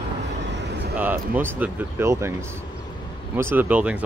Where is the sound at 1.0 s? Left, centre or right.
Centre.